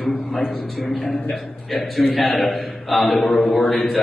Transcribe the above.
Mike, was it two in Canada? Yeah, two in Canada, that were awarded.